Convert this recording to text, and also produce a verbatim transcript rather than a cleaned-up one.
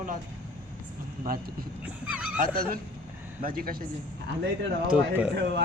भात. आता अजून भाजी कशाची? तूप.